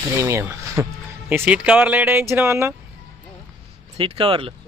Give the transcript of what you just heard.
Premium. ఈ seat కవర్లు ఏడేయించినావు అన్న? సీట్ కవర్లు.